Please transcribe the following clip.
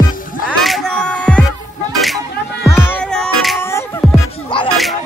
All right. All right.